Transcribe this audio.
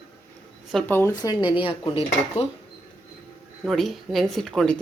ಸ್ವಲ್ಪ ಹುಣಸೆಹಣ್ಣು ನೆನೆ ಹಾಕ್ಕೊಂಡಿರಬೇಕು. ನೋಡಿ, ನೆನೆಸಿಟ್ಕೊಂಡಿದ್ದೀನಿ.